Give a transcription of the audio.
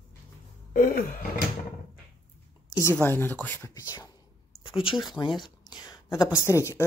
И зеваю, надо кофе попить. Включил, нет? Надо посмотреть.